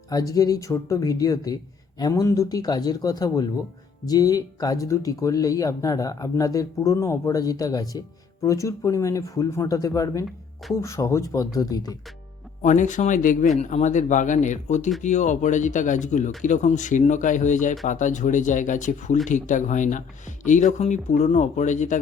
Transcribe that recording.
আজকের এই ছোট্ট ভিডিওতে এমন দুটি কাজের কথা বলবো, যে কাজ দুটি করলেই আপনারা আপনাদের পুরনো অপরাজিতা গাছে প্রচুর পরিমাণে ফুল ফোটাতে পারবেন খুব সহজ পদ্ধতিতে। অনেক সময় দেখবেন আমাদের বাগানের অতি প্রিয় অপরাজিতা গাছগুলো কীরকম শীর্ণকায় হয়ে যায়, পাতা ঝরে যায়, গাছে ফুল ঠিকঠাক হয় না। এই রকমই পুরনো অপরাজিতা।